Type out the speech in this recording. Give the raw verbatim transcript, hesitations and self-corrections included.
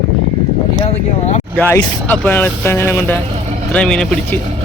Guys, അപ്പോൾ ഞങ്ങൾ എത്ര നേരം കൊണ്ട് ഇത്ര മീനെ പിടിച്ച്.